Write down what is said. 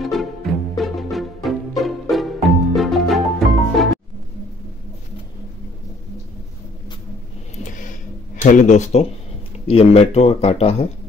Hello दोस्तों, ये metro का कांटा है।